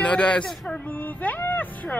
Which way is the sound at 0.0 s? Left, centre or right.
Left.